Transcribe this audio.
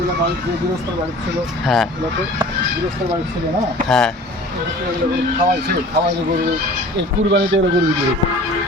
যে গৃহস্থের বাড়ি ছিল। হ্যাঁ। এগুলো তো গৃহস্থের বাড়ি ছিল না? হ্যাঁ। এগুলো গরু খাওয়াইছে, খাওয়াইলে গরু এই কুরবানিতে এগুলো গরু বিক্রি হয়েছে।